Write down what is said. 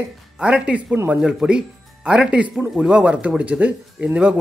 അര ടീസ്പൂൺ മഞ്ഞൾപ്പൊടി, അര ടീസ്പൂൺ ഉലുവ വറുത്ത് പൊടിച്ചത് എന്നിവ.